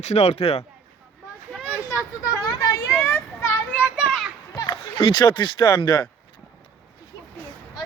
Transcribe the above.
Geçin ortaya. Bakın nasıl da buradayız. Saniyede. 3 atışta hem de.